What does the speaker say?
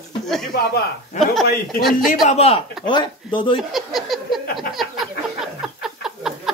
बाबा. Only बाबा. होय, दो दो.